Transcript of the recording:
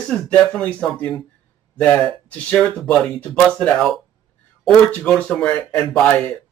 This is definitely something that to share with the buddy, to bust it out, or to go to somewhere and buy it.